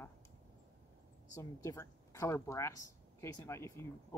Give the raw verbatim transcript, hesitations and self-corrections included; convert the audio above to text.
Some different color brass casing. Like if you